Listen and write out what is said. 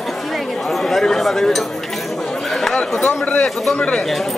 ಕುತ್ಕೊಂಡ್ಬಿಡ್ರಿ, ಕುತ್ಕೊಂಡ್ಬಿಡ್ರಿ.